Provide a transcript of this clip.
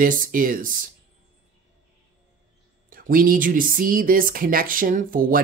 This is. We need you to see this connection for what